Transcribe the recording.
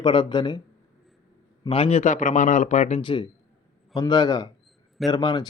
పడద్దని నాణ్యతా ప్రమాణాలు పాటించి హుందాగా నిర్మాణం.